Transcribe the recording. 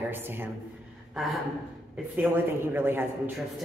To him. It's the only thing he really has interest